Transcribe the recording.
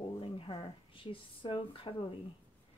Holding her. She's so cuddly.